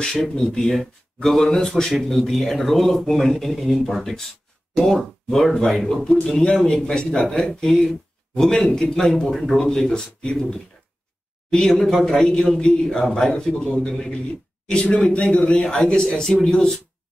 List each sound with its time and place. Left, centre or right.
0.0 s speech: centre